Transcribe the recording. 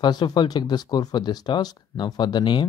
First of all, check the score for this task. Now for the name.